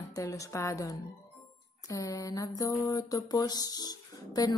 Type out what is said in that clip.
Τέλος πάντων. Να δω το πώς παίρνω.